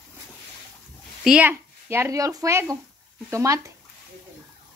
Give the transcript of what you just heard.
Tía, ya ardió el fuego. El tomate.